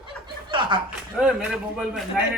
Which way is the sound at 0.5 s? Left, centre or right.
Centre.